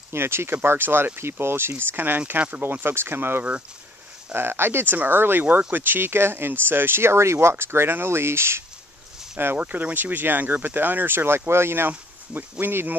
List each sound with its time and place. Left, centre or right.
0.1 s speech: right
2.6 s speech: right
9.6 s speech: right
12.4 s speech: right